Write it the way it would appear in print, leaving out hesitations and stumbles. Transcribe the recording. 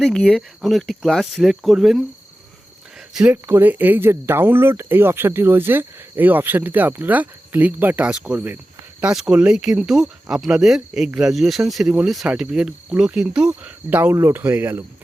গিয়ে কোনো একটি ক্লাস সিলেক্ট করবেন। সিলেক্ট করে এই যে ডাউনলোড এই অপশানটি রয়েছে, এই অপশানটিতে আপনারা ক্লিক বা টাচ করবেন। টাচ করলেই কিন্তু আপনাদের এই গ্র্যাজুয়েশন সেরিমনির সার্টিফিকেটগুলো কিন্তু ডাউনলোড হয়ে গেল।